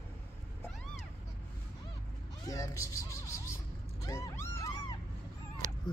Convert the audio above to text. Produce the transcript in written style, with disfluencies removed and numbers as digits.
Gel. Pis, pis, pis, pis. Gel.